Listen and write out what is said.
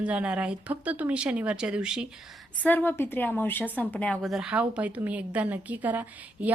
जाणार आहेत. फक्त तुम्ही शनिवारच्या दिवशी सर्व पितृ अमावस्या संपण्या अगोदर हा उपाय तुम्ही एकदा नक्की करा. या.